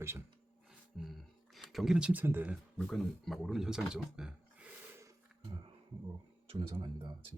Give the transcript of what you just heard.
경기는 침체인데 물가는 막 오르는 현상이죠. 예. 뭐 좋은 현상은 아닙니다.